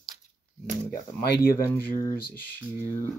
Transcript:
And then we got the Mighty Avengers issue.